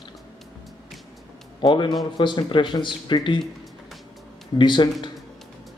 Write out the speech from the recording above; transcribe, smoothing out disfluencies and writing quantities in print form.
All in all, first impressions pretty decent.